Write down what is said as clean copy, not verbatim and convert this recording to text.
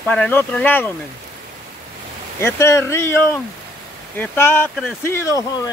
Para el otro lado, miren. Este río está crecido, jóvenes.